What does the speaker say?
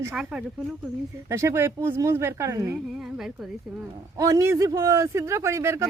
আর পারে ফুলও কমিয়েছে। তা সে পুজ মুজ বের করেননি? হ্যাঁ, আমি বাইর করেছি মা। ও নিজে ছিদ্র করে বের।